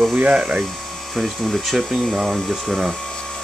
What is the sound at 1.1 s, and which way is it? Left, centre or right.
Speech, centre.